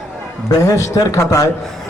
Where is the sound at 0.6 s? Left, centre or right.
Left.